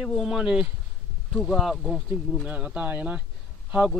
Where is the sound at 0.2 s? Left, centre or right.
Centre.